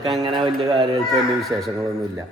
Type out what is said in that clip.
അങ്ങനെ വലിയ കാര്യമായിട്ട് വലിയ വിശേഷങ്ങളൊന്നുമില്ല.